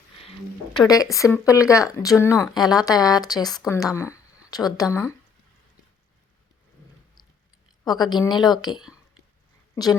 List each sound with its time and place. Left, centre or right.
1.1 s speech: centre
7.9 s speech: centre